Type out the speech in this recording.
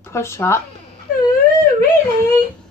Push up. Ooh, really?